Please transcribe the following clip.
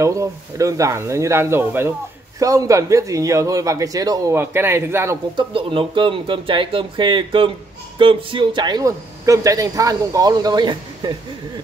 Nấu thôi, đơn giản như đan rổ vậy thôi, không cần biết gì nhiều thôi. Và cái chế độ cái này thực ra nó có cấp độ nấu cơm, cơm cháy, cơm khê, cơm siêu cháy luôn, cơm cháy thành than cũng có luôn các bác nhé.